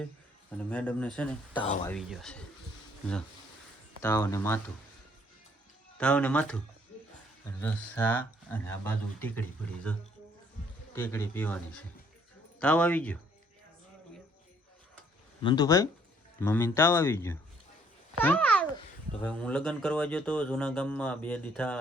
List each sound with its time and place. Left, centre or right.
0.5 s speech: centre
1.6 s speech: centre
1.9 s speech: centre
4.0 s speech: centre
6.0 s speech: centre
7.6 s speech: centre
10.9 s speech: centre
15.4 s a child's voice: centre